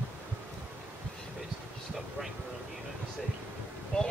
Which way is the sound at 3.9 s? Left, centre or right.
Centre.